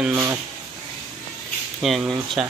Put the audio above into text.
Yan siya.